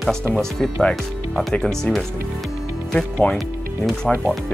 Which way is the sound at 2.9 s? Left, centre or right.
Centre.